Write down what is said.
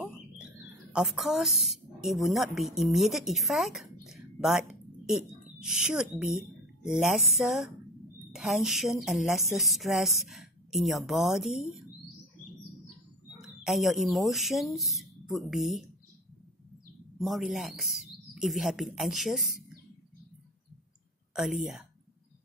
Of course, it will not be immediate effect, but it should be lesser tension and lesser stress in your body, and your emotions would be more relaxed if you have been anxious earlier.